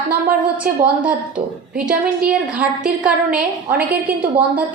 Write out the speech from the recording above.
Number হচ্ছে বন্ধ্যাত্ব। Vitamin D এর ঘাটতির কারণে অনেকের কিন্তু বন্ধ্যাত্ব।